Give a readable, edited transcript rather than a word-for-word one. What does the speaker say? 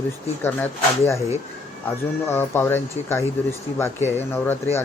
दुरुस्ती करण्यात आली आहे. अजून पावऱ्यांची काही दुरुस्ती बाकी आहे. नवरात्री.